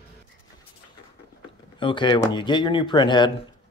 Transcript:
Okay, when you get your new printhead,